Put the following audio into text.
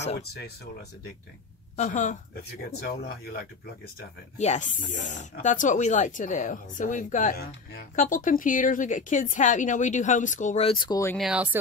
I would say solar is addicting. So if you get solar, you like to plug your stuff in. Yes. Yeah. That's what we like to do. So we've got a couple computers. We got kids have, you know, we do homeschool, road schooling now. So